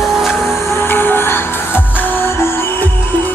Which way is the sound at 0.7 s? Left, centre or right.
Left.